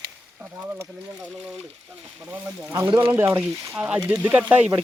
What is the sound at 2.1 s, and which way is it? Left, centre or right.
Speech, right.